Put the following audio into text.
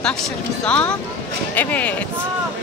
Arkadaşlarımıza. Evet.